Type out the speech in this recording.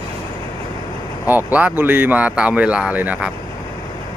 ออกราชบุรีมาตามเวลาเลยนะครับ